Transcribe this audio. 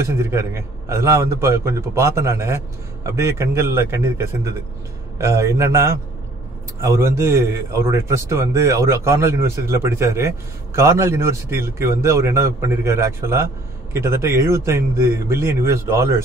செஞ்சிருக்காருங்க. அதெல்லாம் வந்து இப்போ கொஞ்சம் இப்போ பார்த்தேன் நான், அப்படியே கண்களில் கண்ணீர் கசிந்தது. என்னன்னா, அவர் வந்து அவருடைய ட்ரஸ்ட் வந்து அவர் கார்னல் யூனிவர்சிட்டியில் படித்தார். கார்னல் யூனிவர்சிட்டிக்கு வந்து அவர் என்ன பண்ணியிருக்காரு, ஆக்சுவலாக கிட்டத்தட்ட 75 மில்லியன் US.